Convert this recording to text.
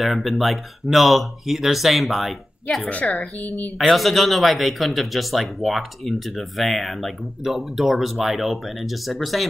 There and been like, no, they're saying bye. Yeah, for sure. He needs. I also don't know why they couldn't have just like walked into the van, like the door was wide open, and just said, we're saying